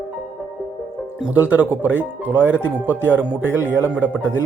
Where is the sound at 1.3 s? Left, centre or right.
Right.